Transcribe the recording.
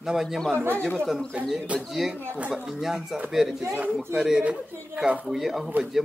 N'abanyempano bagiye batandukanye bagiye kuva i Nyanza berekeza mu karere ka Huye aho bagiye.